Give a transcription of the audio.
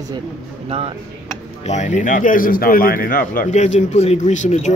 Is it not lining up? It's not lining up. Look, you guys didn't put any grease in the.